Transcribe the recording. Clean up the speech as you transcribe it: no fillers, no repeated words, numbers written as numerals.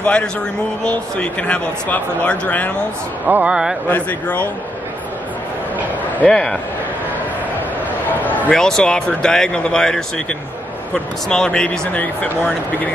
Dividers are removable, so you can have a spot for larger animals. Oh, all right. As they grow. Yeah. We also offer diagonal dividers, so you can put smaller babies in there. You can fit more in at the beginning.